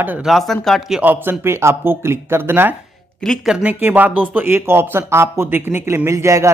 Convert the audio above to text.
Ration card के option पे आपको क्लिक कर देना है। क्लिक करने के बाद दोस्तों एक ऑप्शन आपको देखने के लिए मिल जाएगा।